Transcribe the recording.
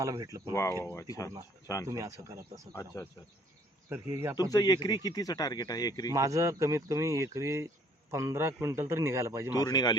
मला भेटलं पुन्हा वा वा वा, छान. तिकडून असं. छान. तुम्ही असं करा, तसं करा. अच्छा अच्छा अच्छा. तर हे या पद्धतीचं तुमचं एकरी कितीचं टार्गेट आहे एकरी? माझं कमीत कमी एकरी 15 क्विंटल तर निघायला पाहिजे माझं. तूर निघाली.